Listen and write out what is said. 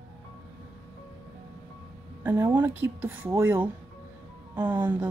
And I want to keep the foil on the